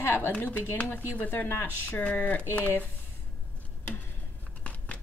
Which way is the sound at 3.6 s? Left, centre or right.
Left.